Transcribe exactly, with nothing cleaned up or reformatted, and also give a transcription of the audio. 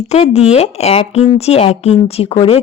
ফিতে দিয়ে এক ইঞ্চি এক ইঞ্চি করে।